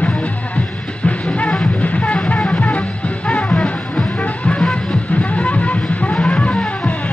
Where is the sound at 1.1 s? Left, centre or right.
Left.